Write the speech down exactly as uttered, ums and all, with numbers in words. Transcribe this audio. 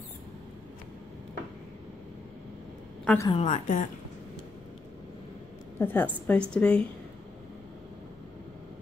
I kinda like that. That's how it's supposed to be.